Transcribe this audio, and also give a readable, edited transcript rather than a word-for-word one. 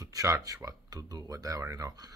To charge, what to do, whatever, you know.